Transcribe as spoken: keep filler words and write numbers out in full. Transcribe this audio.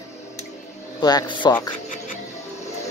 Black fuck.